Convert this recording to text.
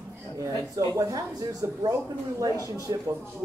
And so what happens is a broken relationship.